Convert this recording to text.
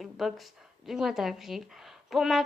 Box du mois d'avril. Pour ma